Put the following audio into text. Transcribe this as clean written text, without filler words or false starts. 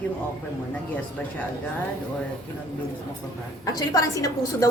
Yung offer mo, nag-yes ba siya agad or kinonvince mo pa ba? Actually, parang sinapuso daw.